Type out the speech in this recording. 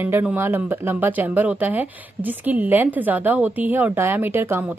नुमा लंबा चैम्बर होता है जिसकी लेंथ ज्यादा होती है और डायामीटर कम होता है।